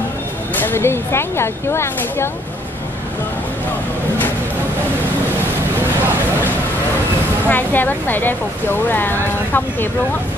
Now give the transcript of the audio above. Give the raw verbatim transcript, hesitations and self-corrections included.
Tại vì đi sáng giờ chưa ăn gì chứ. Hai xe bánh mì đây phục vụ là không kịp luôn á.